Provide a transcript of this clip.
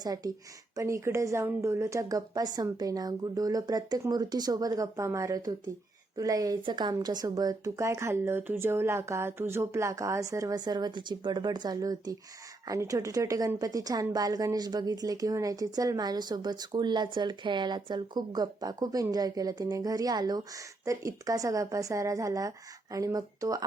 साठी. पण इकडे जाऊन डोलोच्या गप्पाच संपेना. डोलो प्रत्येक मूर्तीसोबत गप्पा मारत होती. तुला यायचं का आमच्यासोबत? तू काय खाल्लं? तू जेवला का? तू झोपला का? सर्व सर्व तिची बडबड चालू होती. आणि छोटे छोटे गणपती छान बालगणेश बघितले की म्हणायचे, चल माझ्यासोबत स्कूलला चल, खेळायला चल. खूप गप्पा, खूप एन्जॉय केला तिने. घरी आलो तर इतका सगळा पसारा झाला आणि मग तो.